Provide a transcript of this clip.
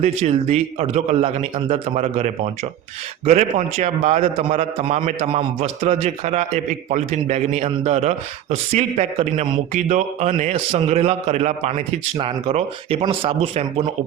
જલ્દી અડધો કલાકની અંદર તમારા ઘરે પહોંચો. ઘરે પહોંચ્યા બાદ તમારા તમામે તમામ વસ્ત્ર જે ખરા એ એક પોલિથીન બેગની અંદર સીલ પેક કરીને મૂકી દો અને સંગ્રહેલા કરેલા પાણીથી જ સ્નાન કરો, એ પણ સાબુ શેમ્પૂનો.